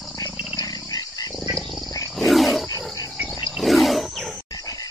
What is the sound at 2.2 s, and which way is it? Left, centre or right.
Wild animals, centre.